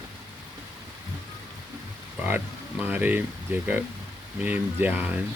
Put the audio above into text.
പാട്ട് മാരേം ജഗ മേം ജാൻ.